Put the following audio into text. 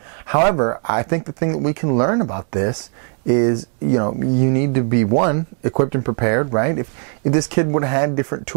However, I think the thing that we can learn about this is, you need to be, one, equipped and prepared, right? If this kid would have had different